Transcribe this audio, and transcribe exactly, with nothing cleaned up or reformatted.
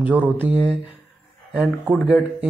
कमज़ोर होती हैं and could get.